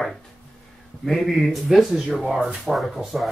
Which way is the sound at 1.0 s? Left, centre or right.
Centre.